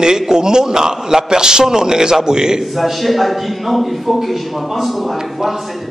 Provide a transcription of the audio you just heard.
Komona la personne oyo ndenge eza boye. Zachée a dit non, il faut que je m'avance pour aller voir cette.